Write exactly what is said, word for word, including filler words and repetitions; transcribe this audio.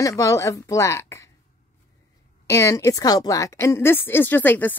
Ball of black. And it's called black. And this is just like the